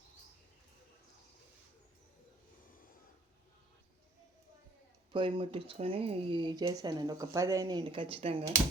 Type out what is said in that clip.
పొయ్యి ముట్టించుకొని చేశానండి. ఒక 10 అయినాయండి ఖచ్చితంగా.